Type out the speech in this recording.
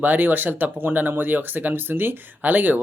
భారీ వర్షాలు తప్పకుండా నమోదయ్యే అవకాశం కనిపిస్తుంది. అలాగే.